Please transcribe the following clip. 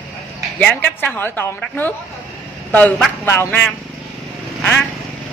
Giãn cách xã hội toàn đất nước, từ Bắc vào Nam.